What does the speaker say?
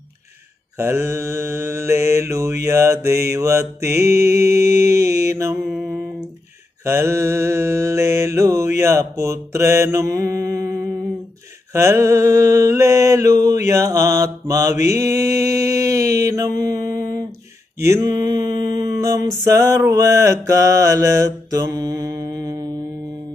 Hallelujah ദൈവത്തീനും, hallelujah പുത്രനും, hallelujah ആത്മവീനും, ഇന്നും സർവകാലത്തും.